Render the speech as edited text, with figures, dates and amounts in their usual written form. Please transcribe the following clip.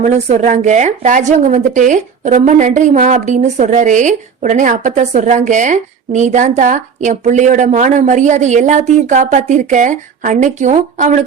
சொல்றாங்க. ராஜாங்க வந்துட்டு ரொம்ப நன்றிமா அப்படின்னு சொல்றாரு. உடனே அப்பத்தா சொல்றாங்க, நீ தான் என் புள்ளையோட மான மரியாதை எல்லாத்தையும் காப்பாத்திருக்க. அன்னைக்கும் அவனுக்கு.